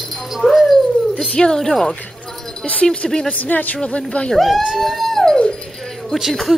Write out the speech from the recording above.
This yellow dog, it seems to be in its natural environment, which includes